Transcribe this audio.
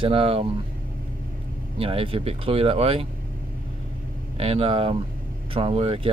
And you know, if you're a bit cluey that way, and try and work